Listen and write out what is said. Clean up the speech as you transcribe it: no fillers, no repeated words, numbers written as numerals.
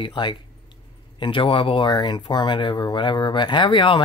like enjoyable or informative or whatever, but have y'all